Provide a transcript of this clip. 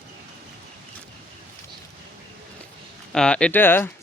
এটা।